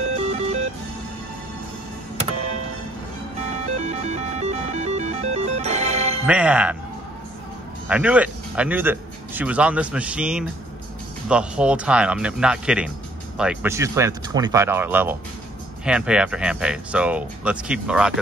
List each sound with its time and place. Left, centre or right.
0.3 s music: centre
3.6 s music: centre
6.2 s speech: centre
7.9 s speech: centre